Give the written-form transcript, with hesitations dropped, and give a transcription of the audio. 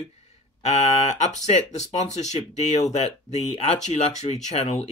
upset the sponsorship deal that the Archie Luxury Channel